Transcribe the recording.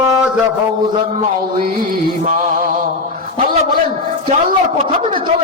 Fawzan আযীমা। আল্লাহ বলেন যে আল্লাহর কথা মেনে চলে।